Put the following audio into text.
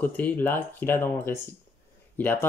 Côté là qu'il a dans le récit. Il n'a pas.